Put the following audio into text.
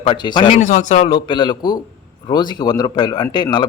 ఏర్పాటు చేశారు. 12 సంవత్సరాల పిల్లలకు రోజుకి 100 రూపాయలు అంటే 40.